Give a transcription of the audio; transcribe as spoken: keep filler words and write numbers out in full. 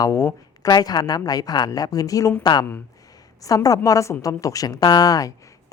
ใกล้ทางน้ำไหลผ่านและพื้นที่ลุ่มต่ำ สำหรับมรสุมตะวันตกเฉียงใต้